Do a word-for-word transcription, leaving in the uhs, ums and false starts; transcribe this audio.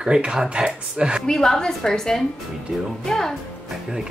Great context. We love this person. We do? Yeah. I feel like